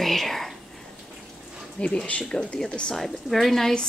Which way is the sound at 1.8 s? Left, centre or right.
Centre.